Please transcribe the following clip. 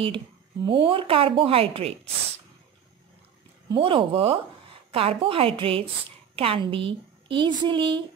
Need more carbohydrates. Moreover, carbohydrates can be easily